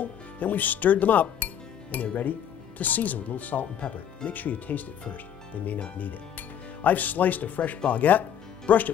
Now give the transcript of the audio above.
Then we've stirred them up, and they're ready to season with a little salt and pepper. Make sure you taste it first. They may not need it. I've sliced a fresh baguette, brushed it.